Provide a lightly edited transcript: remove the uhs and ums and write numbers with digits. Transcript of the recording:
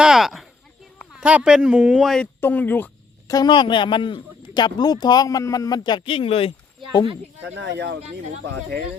ถ้าเป็นหมูไอ้ตรงอยู่ข้างนอกเนี่ย มันจับรูปท้องมันจะกิ้งเลย ผม ถ้าหน้ายาวแบบนี้หมูป่าแท้นะ